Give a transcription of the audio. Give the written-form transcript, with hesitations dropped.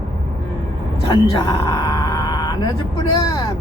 잔잔해져 뿌네.